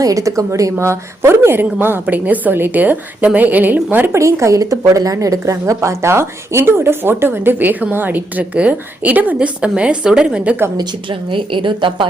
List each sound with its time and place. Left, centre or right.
0.0 s a woman's voice: right
4.1 s speech: right
4.6 s a woman's voice: right; by 10.5 s centre